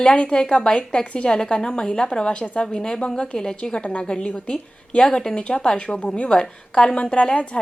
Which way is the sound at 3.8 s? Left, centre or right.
Left.